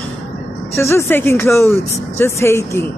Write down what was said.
She's just taking clothes. Just taking.